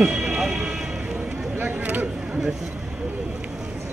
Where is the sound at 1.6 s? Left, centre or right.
Right.